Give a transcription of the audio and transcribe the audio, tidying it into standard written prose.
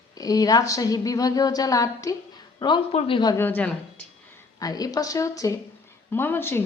এই রাজশাহী বিভাগীয় জেলা 8টি, রংপুর বিভাগীয় জেলা 8টি, আর এ পাশে হচ্ছে ময়মনসিংহ।